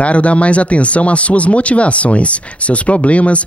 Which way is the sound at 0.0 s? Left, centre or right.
Left.